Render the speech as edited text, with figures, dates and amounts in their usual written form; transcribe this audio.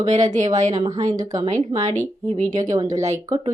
ಕುಬೇರ ದೇವಾಯ ನಮಃ ಎಂದು ಕಮೆಂಟ್ ಮಾಡಿ. ಈ ವಿಡಿಯೋಗೆ ಒಂದು ಲೈಕ್ ಕೊಟ್ಟು.